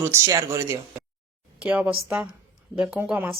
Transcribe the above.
Share গরি দিও। কি অবস্থা? বেক্কুন গম আছো?